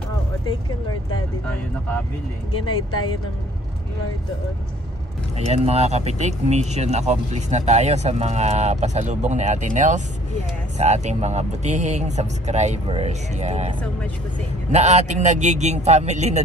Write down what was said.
Oo, thank you Lord Daddy. Tayo nakabili. Ginaid tayo ng Lord doon. Ayan mga kapitik, mission accomplished na tayo sa mga pasalubong ni Ate Nels. Yes. Sa ating mga butihing subscribers. Yes. Thank you so much po sa inyo. Na ating nagiging family na.